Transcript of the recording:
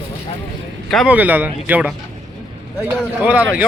काय भाव गेला दादा घेवडा? हो दादा.